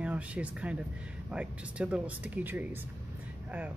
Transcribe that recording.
Now she's kind of like just two little sticky trees.